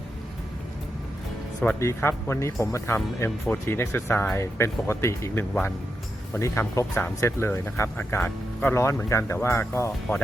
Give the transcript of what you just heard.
สวัสดีครับ วันนี้ผมมาทำ M14 Exercise เป็นปกติอีก 1 วัน วันนี้ทำครบ 3 เซตเลยนะครับ อากาศก็ร้อนเหมือนกันแต่ว่าก็พอ